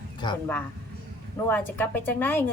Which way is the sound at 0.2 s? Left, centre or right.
Centre.